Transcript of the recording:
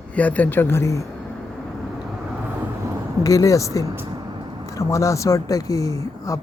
या त्यांच्या घरी गेले असतील. तर मला असं वाटतं की.